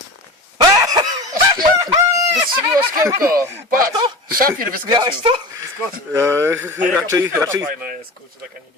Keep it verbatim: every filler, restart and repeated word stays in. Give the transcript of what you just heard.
Wystrzeliło szkiełko! Patrz! Szafir wyskoczył. Miałeś to? E, raczej, raczej Fajna jest, kurczę, taka.